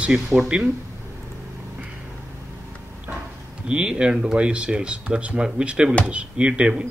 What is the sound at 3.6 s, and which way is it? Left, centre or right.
Speech, centre.